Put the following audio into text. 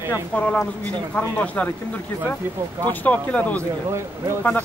Fuqarolarimiz uydagi qarindoshlari kimdir kelsa, pochta olib keladi o'ziga. Qanaqa?